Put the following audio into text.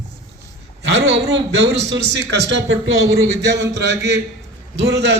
ಯಾರು ಅವರು ಬೆವರು ಸುರಿಸಿ ಕಷ್ಟಪಟ್ಟು ಅವರು ವಿದ್ಯಾವಂತರಾಗಿ ದೂರದ.